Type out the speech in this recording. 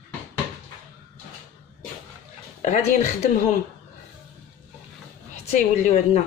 غادي نخدمهم حتى يوليو عندنا.